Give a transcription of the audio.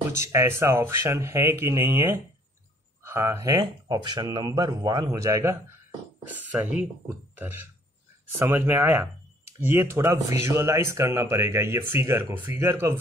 कुछ ऐसा ऑप्शन है कि नहीं है? हाँ है, ऑप्शन नंबर 1 हो जाएगा सही उत्तर। समझ में आया? ये थोड़ा विजुअलाइज करना पड़ेगा ये फिगर को। फिगर को।